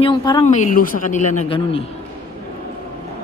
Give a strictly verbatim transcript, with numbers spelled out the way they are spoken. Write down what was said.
Yung parang may law sa kanila na ganun eh.